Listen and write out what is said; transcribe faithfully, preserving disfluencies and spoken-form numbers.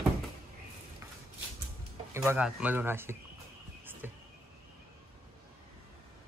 हे बघा, आतमधून अशी असते.